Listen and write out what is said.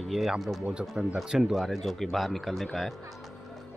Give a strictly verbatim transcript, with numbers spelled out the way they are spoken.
ये हम लोग बोल सकते हैं दक्षिण द्वार है जो कि बाहर निकलने का है।